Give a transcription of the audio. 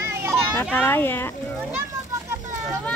Kakak Raya.